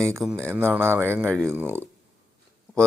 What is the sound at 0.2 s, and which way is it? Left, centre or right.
Speech, centre.